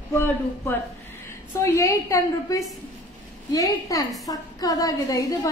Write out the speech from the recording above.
Duper. So 810 rupees, 810. ಸಕ್ಕದಾಗಿದೆ ಇದು.